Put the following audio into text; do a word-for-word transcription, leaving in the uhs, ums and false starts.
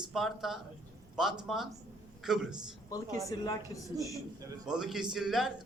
Isparta, Batman, Kıbrıs. Balıkesirliler küsmüş. Balıkesirler.